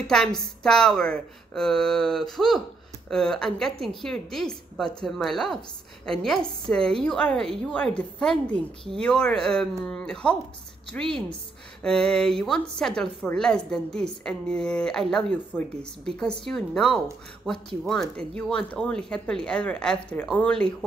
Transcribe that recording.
Times Tower. I'm getting here this, but my loves, and yes, you are defending your hopes, dreams. You won't settle for less than this, and I love you for this, because you know what you want, and you want only happily ever after, only.